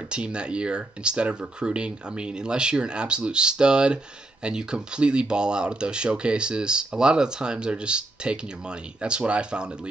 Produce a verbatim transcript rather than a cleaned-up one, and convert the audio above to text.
Team that year instead of recruiting. I mean, unless you're an absolute stud and you completely ball out at those showcases, a lot of the times they're just taking your money. That's what I found at least.